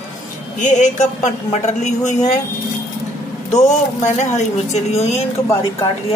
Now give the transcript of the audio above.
ये 1 कप मटर ली हुई है, 2 मैंने हरी मिर्चें ली हुई हैं, इनको बारीक काट लिया।